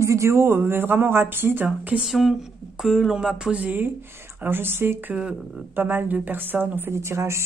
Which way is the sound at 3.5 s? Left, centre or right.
Right.